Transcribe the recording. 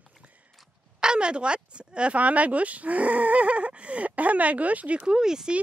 À ma droite, enfin à ma gauche, à ma gauche du coup, ici,